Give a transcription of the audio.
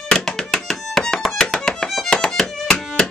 (no speech)